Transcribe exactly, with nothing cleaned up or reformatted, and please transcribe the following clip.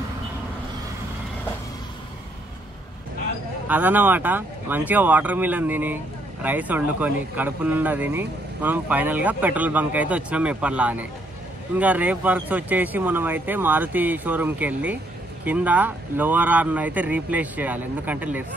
అదన్నమాట. మంచిగా water melon తిని రైస్ వండుకొని కడుపు నిండా తిని మనం ఫైనల్గా పెట్రోల్ బంక్ అయితే వచ్చినాం ఎప్పటిలానే. ఇంకా రేపు వర్క్స్ వచ్చేసి మనం అయితే మారుతి షోరూమ్కి వెళ్ళి కింద లోవర్ ఆర్మ్ అయితే రీప్లేస్ చేయాలి, ఎందుకంటే లెఫ్ట్.